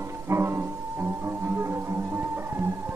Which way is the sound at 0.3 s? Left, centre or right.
Right.